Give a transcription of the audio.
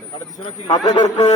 আপনাদেরকে।